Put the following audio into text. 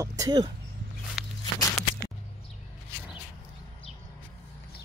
Too.